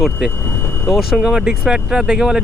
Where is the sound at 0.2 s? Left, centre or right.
Centre.